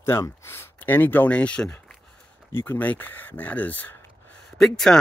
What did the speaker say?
Them. Any donation you can make matters. Big time.